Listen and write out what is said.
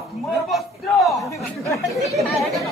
ମୋର ବସ୍ତ୍ର।